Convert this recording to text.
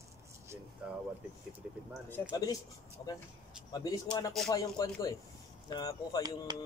150 Philippine money. Mabilis. Okay. Mabilis ko nga nakuha yung kwan ko eh. Nakuha yung